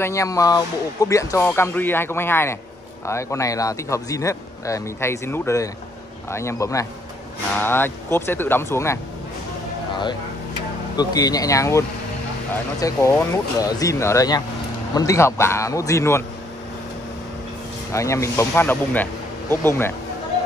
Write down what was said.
Anh em bộ cốp điện cho Camry 2022 này. Đấy, con này là tích hợp zin hết. Đây, mình thay zin nút ở đây này. Đấy, anh em bấm này. Đấy, cốp sẽ tự đóng xuống này. Đấy, cực kỳ nhẹ nhàng luôn. Đấy, nó sẽ có nút ở zin ở đây nhá. Vẫn tích hợp cả nút zin luôn. Đấy, anh em mình bấm phát là bung này, cốp bung này.